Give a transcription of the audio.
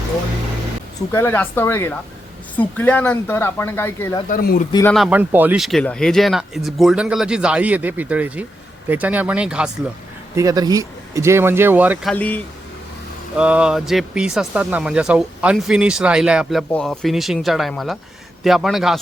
सुकायला जास्त वेळ गेला. सुकल्यानंतर आपण काय केलं तर मूर्तीला ना आपण पॉलिश केलं. हे जे आहे ना, गोल्डन कलरची जाळी येते पितळेची, त्याच्याने आपण हे घासलं. ठीक आहे. तर ही जे म्हणजे वर खाली जे पीस असतात ना, म्हणजे असं अनफिनिश राहिलं आहे आपल्या फिनिशिंगच्या टायमाला, ते आपण घास.